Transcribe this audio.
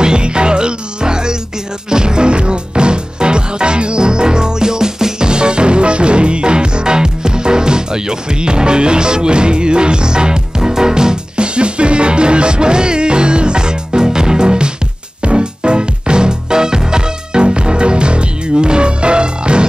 Because I can dream about you and all your fiendish ways. Your fiendish ways. Your fiendish ways. You.